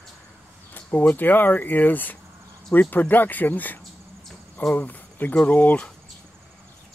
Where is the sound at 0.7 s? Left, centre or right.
Left.